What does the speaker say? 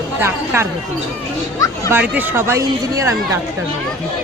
Doctor হতে হবে। বাড়িতে সবাই ইঞ্জিনিয়ার, আমি ডাক্তার হব।